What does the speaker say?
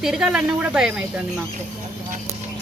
తిరగాలన్నా కూడా భయం అవుతుంది మాకు.